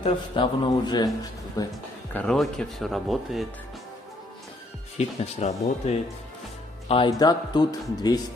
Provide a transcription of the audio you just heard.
Давно уже, чтобы караоке, все работает, фитнес работает. Айдат тут 200.